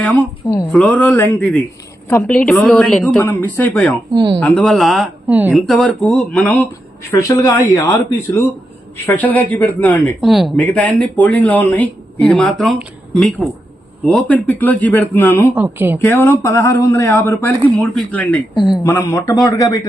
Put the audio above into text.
Floral length ఇది. Complete floor length. మనం miss అయిపోయాం. అందువల్ల ఇంతవరకు మనం స్పెషల్ గా ఈ ఆరు పీసులు స్పెషల్ గా చూపెడుతున్నామండి. మిగతా అన్ని ఫోల్డింగ్ లో ఉన్నాయి. ఇది మాత్రం మీకు ఓపెన్ పిక్ లో చూపెడుతున్నాను. కేవలం 1650 రూపాయలకి మూడు పీసులు అండి. మనం మొట్టమొదటిగా పెట్టిన.